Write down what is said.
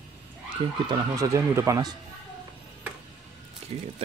Oke, kita langsung saja, ini udah panas. Oke,